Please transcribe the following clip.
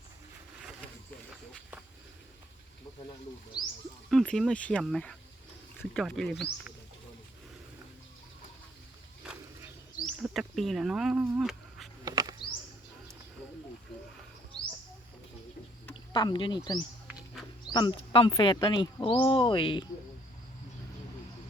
ฝีมือเฉียมไหม สุดยอดอีหลี รถจักปีแล้วเนาะ ปั๊มอยู่นี่ตัวนี้ ปั๊มเฟสตัวนี้ โอ้ย